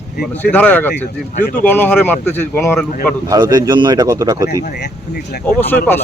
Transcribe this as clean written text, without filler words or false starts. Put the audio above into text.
মানে সেই ধারায় আগাচ্ছে, যেহেতু গণহারে মারতেছে, গণহারে লুটপাট হচ্ছে। ভারতের জন্য এটা কতটা ক্ষতি? অবশ্যই।